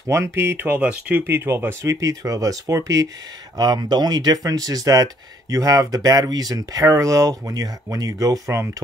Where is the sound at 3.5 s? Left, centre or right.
Right.